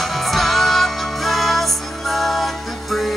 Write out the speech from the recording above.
Stop the passing like the